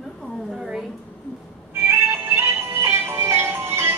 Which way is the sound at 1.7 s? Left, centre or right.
Right.